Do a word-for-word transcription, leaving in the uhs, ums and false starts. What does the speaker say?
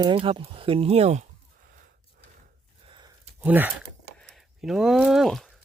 งครับขึ้นเหี่ยว โอ้น่ะ พี่น้อง